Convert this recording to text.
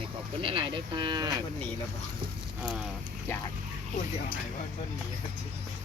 ขอบคุณหลายๆ เด้อค่ะ เพิ่นหนีแล้วบ่ จาก พูดเดียวหายว่าเพิ่นหนี